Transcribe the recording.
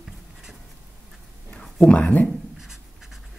Umane.